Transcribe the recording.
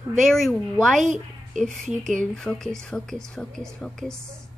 Very white. If you can focus, focus, focus, focus.